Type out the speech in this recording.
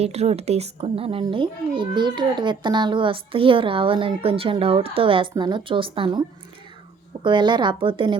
Beetroot తీసుకున్నానండి. ఈ beetroot విత్తనాలు వస్తాయో రావోనని కొంచెం డౌట్తో వేస్తున్నాను, చూస్తాను. ఒకవేళ రాకపోతే.